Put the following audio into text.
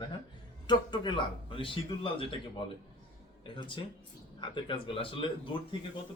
হ্যাঁ, টকটকে লাল, মানে সিঁদুর লাল যেটাকে বলে। এই হচ্ছে হাতের কাজগুলো। আসলে দূর থেকে কত।